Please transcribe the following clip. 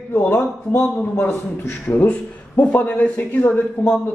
Olan kumanda numarasını tuşluyoruz. Bu panele 8 adet kumanda